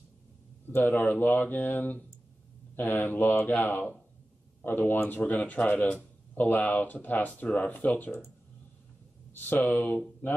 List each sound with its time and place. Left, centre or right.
0.7 s speech: left
9.4 s speech: left